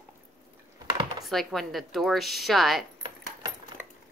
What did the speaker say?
It's like when the door's shut.